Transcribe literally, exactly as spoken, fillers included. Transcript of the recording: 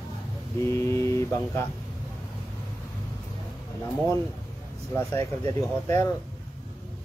di Bangka. Namun setelah saya kerja di hotel,